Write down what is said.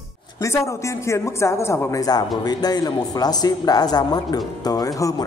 Lý do đầu tiên khiến mức giá của sản phẩm này giảm bởi vì đây là một flagship đã ra mắt được tới hơn một.